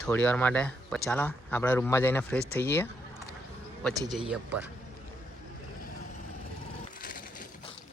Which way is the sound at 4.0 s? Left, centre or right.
Centre.